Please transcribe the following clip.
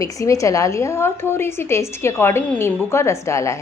Mixie में चला लिया और थोड़ी सी टेस्ट के अकॉर्डिंग नींबू का रस डाला है।